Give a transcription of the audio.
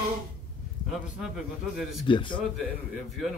Una persona preguntó del escritor de avión.